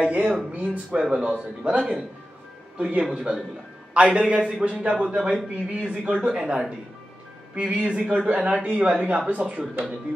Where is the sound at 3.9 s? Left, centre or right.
Right.